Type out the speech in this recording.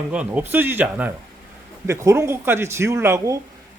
건 없어지지 않아요. 근데 그런 것까지 지우려고.